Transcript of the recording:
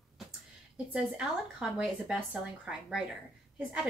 It says Alan Conway is a best-selling crime writer. His editor